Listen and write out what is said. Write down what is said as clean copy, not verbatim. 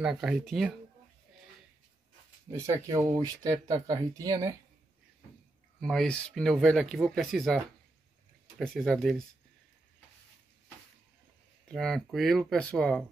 Na carretinha. Esse aqui é o step da carretinha, né? Mas pneu velho aqui vou precisar deles. Tranquilo, pessoal.